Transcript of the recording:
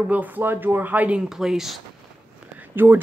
Will flood your hiding place. Your